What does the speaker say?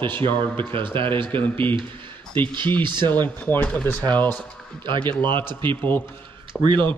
This yard, because that is going to be the key selling point of this house. I get lots of people relocate.